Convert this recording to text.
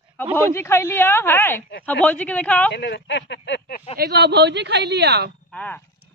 हाँ भौजी खैली है, हाँ भौजी के दिखाओ। एगो भौजी खैली। हां।